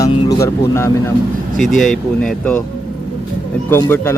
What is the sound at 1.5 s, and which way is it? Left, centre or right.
Speech, centre.